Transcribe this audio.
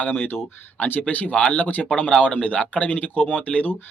ఆగమవుతావు అని చెప్పేసి వాళ్ళకు చెప్పడం రావడం లేదు. అక్కడ వీనికి కోపం అవుతలేదు.